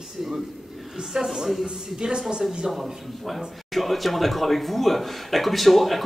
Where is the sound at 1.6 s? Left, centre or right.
Right.